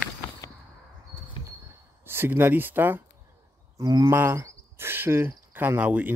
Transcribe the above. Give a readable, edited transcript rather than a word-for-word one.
Sygnalista ma trzy kanały